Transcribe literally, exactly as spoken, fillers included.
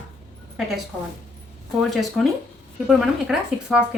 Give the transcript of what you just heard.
పెట్టేసుకోవాలి. ఫోల్డ్ చేసుకొని ఇప్పుడు మనం ఇక్కడ సిక్స్ హాఫ్.